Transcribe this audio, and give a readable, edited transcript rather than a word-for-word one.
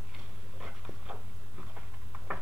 (no speech)